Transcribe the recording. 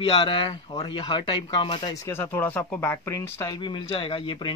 भी आ रहा है और ये हर टाइप काम आता है। इसके साथ थोड़ा सा आपको back print style भी मिल जाएगा, ये प्रिंट।